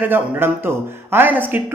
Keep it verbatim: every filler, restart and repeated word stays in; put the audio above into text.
గా ఉండడంతో ఆయన స్కిట్.